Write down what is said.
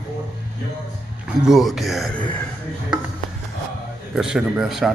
Look at it. Got Sugar Bear.